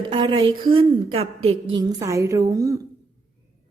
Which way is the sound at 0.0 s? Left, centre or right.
Centre.